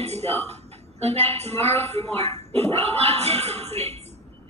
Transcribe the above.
To go. Come back tomorrow for more Robot Tips and Tricks.